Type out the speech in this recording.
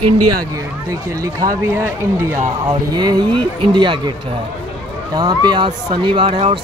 India gate देखिए लिखा भी है इंडिया, और ये ही इंडिया गेट है। यहाँ पे आज शनिवार है और।